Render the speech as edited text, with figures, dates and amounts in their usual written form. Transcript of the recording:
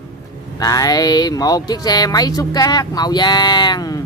Đây, một chiếc xe máy xúc cát màu vàng.